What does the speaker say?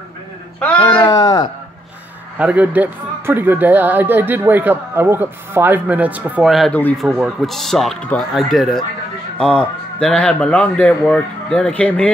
Hannah! Had a good day, pretty good day. I did wake up. I woke up 5 minutes before I had to leave for work, which sucked, but I did it. Then I had my long day at work. Then I came here.